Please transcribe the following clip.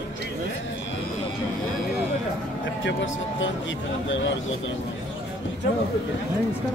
Hepke borsa.